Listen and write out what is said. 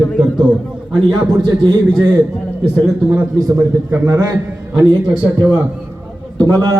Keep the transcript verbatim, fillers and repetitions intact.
करतो आणि यापुढचे जेही विजय आहेत ते सगळे तुम्हालाच मी समर्पित करणार आहे. आणि एक लक्षात ठेवा, तुम्हाला.